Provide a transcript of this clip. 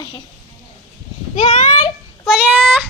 Vihaan, Parya.